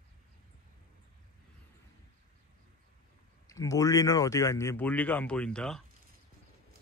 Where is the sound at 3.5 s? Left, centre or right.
Centre.